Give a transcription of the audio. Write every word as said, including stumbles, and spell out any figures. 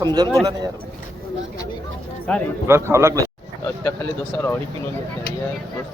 समजून बोला ना यार. घर खावं लागलं. त्या खाली दोस्तार अढी किलो घेतले यार. दोस्त.